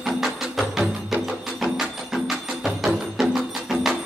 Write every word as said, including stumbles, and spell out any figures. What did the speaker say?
(no speech)